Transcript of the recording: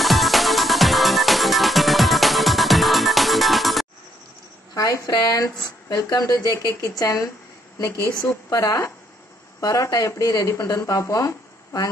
Hi friends, welcome to JK kitchen. இன்னைக்கு சூப்பராக பரோட்டா எப்படி ரெடி பண்ணுறதுன்னு பார்ப்போம். வாங்க.